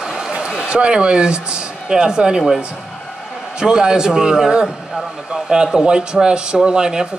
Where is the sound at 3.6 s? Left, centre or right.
Centre.